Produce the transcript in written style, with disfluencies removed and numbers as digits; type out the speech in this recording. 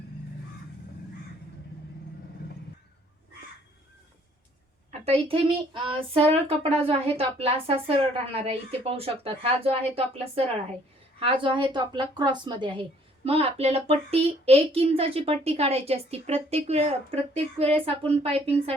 आता इथे मी सरळ कपडा जो आहे तो आपला असा सरळ राहणार आहे. इथे पाहू शकतात, हा जो आहे तो आपला सरळ आहे, हा जो आहे तो आपला क्रॉसमध्ये आहे. मग आपल्याला पट्टी 1 इंचाची पट्टी काढायची असती. प्रत्येक वेळेस आपण पायपिंगसाठी.